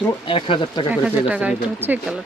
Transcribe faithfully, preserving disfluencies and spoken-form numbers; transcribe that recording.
এক হাজার টাকা করে পেয়ে এক হাজার টাকা। যাচ্ছেন। এটা হচ্ছে কালার।